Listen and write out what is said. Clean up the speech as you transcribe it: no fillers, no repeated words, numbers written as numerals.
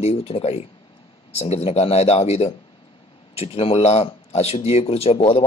ദൈവത്തിന് കഴിയും. സങ്കീർത്തനക്കാരനായ ദാവീദ് ചുറ്റിനുമുള്ള അശുദ്ധിയെക്കുറിച്ച്.